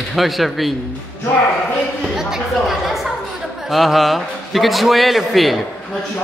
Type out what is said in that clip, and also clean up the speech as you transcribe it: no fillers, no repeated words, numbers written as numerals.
Ô, chefinho. Eu tenho que ficar nessa altura pra... Aham. Fica de joelho, filho.